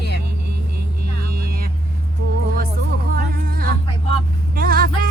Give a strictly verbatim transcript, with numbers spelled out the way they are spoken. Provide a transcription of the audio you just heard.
ผู้สู่คน ไปพร้อม เด้อแฟ